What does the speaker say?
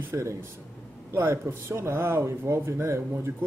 Diferença. Lá é profissional, envolve, né, um monte de coisa.